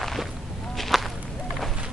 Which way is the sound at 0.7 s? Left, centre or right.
Centre.